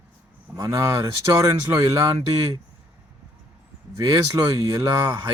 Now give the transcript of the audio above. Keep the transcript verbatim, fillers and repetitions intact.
మన రెస్టారెంట్స్లో ఇలాంటి వేస్లో ఎలా.